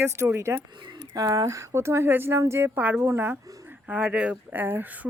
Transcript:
স্টোরিটা প্রথমে ভেবেছিলাম যে পারবো না, আর।